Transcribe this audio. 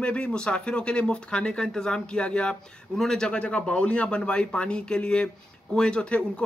में भी मुसाफिरों के लिए मुफ्त खाने का इंतजाम किया गया। उन्होंने जगह जगह बाउलियां बनवाई पानी के लिए, कुएं जो थे उनको।